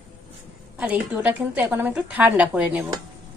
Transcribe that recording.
আর এই ডোটা কিন্তু এখন আমি একটু ঠান্ডা করে নেব।